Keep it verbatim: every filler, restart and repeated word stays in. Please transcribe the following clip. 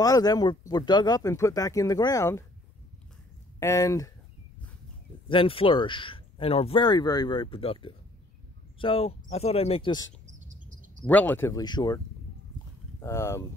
Lot of them were, were dug up and put back in the ground and then flourish and are very, very, very productive. So I thought I'd make this relatively short um,